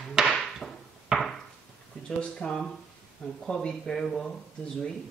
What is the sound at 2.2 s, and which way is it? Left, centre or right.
Speech, centre.